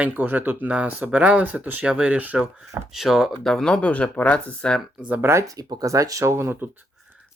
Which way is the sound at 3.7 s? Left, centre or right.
Left.